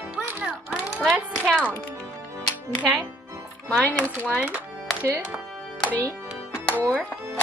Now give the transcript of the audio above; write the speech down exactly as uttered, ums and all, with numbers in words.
Wait, no. I Let's count. Okay? Mine is one, two, three, four,